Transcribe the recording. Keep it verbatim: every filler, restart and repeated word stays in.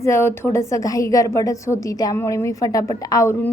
थोडंसं घाई गडबडच होती, त्यामुळे मी फटाफट आवरून.